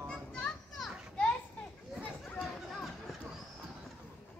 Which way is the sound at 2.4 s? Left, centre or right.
Centre.